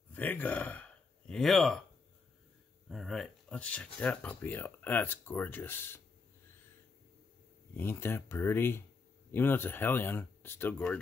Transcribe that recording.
Vega. Yeah. All right, let's check that puppy out. That's gorgeous. Ain't that pretty? Even though it's a Hellion, it's still gorgeous.